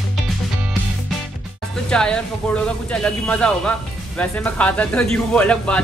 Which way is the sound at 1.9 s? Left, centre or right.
Centre.